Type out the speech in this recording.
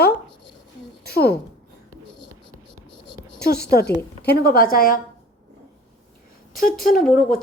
To. To study. 되는 거 맞아요? To to는 뭐로 고쳐?